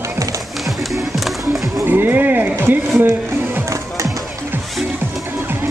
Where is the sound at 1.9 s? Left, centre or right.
Right.